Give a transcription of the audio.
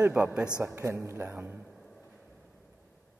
Selber besser kennenlernen.